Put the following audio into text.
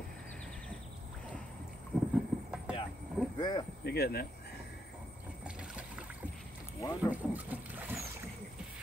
Yeah. There. You're getting it. Wonderful.